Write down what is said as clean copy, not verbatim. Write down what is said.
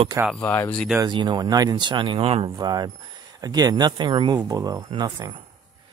Cop vibe as he does, you know, a knight in shining armor vibe. Again, nothing removable though, nothing.